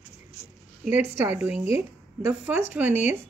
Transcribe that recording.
Let's start doing it. The first one is